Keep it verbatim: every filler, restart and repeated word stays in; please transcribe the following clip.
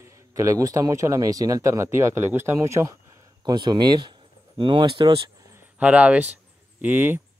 Que le gusta mucho la medicina alternativa, que le gusta mucho consumir nuestros jarabes y.